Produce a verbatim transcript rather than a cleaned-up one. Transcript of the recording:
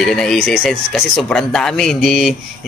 Hindi ko na isa-isa kasi sobrang dami, hindi.